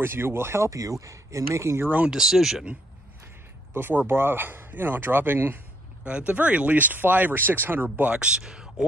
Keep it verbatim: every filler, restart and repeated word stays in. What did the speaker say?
With you will help you in making your own decision before, you know, dropping at the very least five or six hundred bucks.